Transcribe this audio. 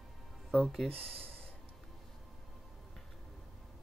Focus.